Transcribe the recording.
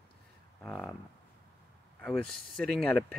I was sitting at a